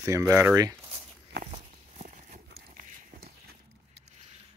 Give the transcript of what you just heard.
Lithium battery.